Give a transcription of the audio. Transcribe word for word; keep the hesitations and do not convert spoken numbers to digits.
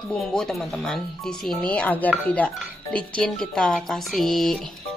Bumbu teman-teman. Di sini agar tidak licin kita kasih.